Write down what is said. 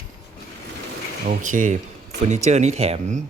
โอเคเฟอร์นิเจอร์นี้แถม